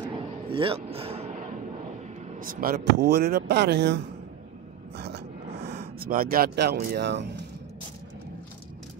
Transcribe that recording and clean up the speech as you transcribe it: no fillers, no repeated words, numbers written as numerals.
Yep. Somebody pulled it up out of him. Somebody got that one, y'all.